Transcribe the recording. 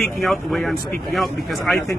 Speaking out the way I'm speaking out because I think.